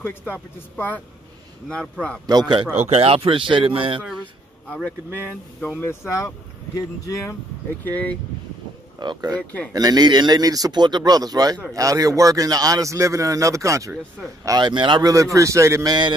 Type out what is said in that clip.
Quick stop at your spot, not a problem. Okay, okay. I appreciate it, man. Service, I recommend. Don't miss out. Hidden Gem, aka Okay. Ed King. And they need to support the brothers, right? Yes, sir. Out here working the honest living in another country. Yes, sir. All right, man. I really appreciate it, man.